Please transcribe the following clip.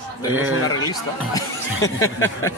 Tenemos un arreglista.